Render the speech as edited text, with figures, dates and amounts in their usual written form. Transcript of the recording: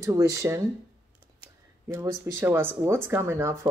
Intuition. Universe, please show us what's coming up for.